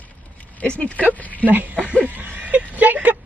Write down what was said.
Is het niet cup? Nee. Jij cup.